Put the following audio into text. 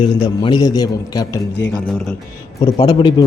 இருந்த மனித தெய்வம் கேப்டன் விஜயகாந்த் அவர்கள். ஒரு படப்பிடிப்பு.